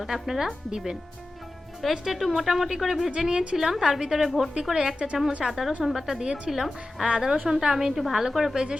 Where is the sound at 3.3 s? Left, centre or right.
Right.